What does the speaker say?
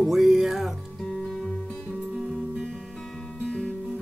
Way out.